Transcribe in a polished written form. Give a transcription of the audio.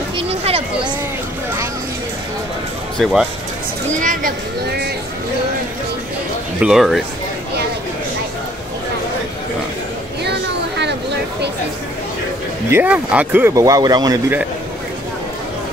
If you knew how to blur, you would I knew you would blur. Say what? You knew how to blur faces? Blur it? Yeah, like you don't know how to blur faces? Yeah, I could, but why would I want to do that?